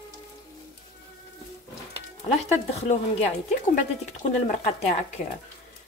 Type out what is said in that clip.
على حتى تدخلوهم كاع يتيك، ومن بعد ديك تكون المرقه تاعك.